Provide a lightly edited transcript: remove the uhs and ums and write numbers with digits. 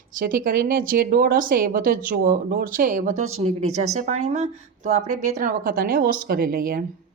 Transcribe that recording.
જેથી કરીને જે ડોળ હશે એ બધો જ, જુઓ, ડોળ છે એ બધો જ નીકળી જશે પાણીમાં. તો આપણે 2-3 વખત આને વોશ કરી લઈએ.